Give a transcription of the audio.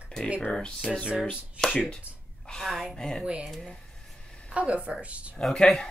Paper, scissors, shoot. I win. I'll go first. Okay.